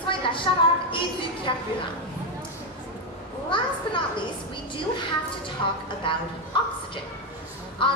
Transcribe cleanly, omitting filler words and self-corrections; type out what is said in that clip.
De la chaleur et du carburant. Last but not least, we do have to talk about oxygen.